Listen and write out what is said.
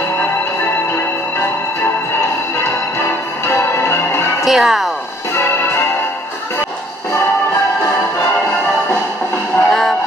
Tihaw.